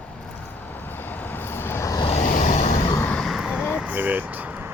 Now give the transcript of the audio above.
Evet. Evet.